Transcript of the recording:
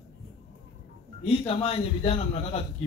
Hii tamaa yenye vijana mnataka.